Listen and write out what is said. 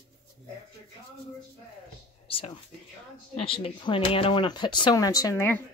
So that should be plenty. I don't want to put so much in there.